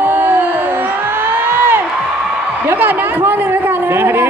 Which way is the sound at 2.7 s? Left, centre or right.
Right.